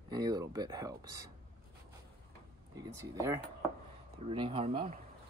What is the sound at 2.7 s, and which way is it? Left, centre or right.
Speech, centre.